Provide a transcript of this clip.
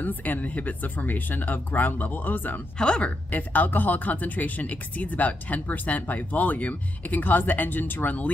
And inhibits the formation of ground level ozone. However, if alcohol concentration exceeds about 10% by volume, it can cause the engine to run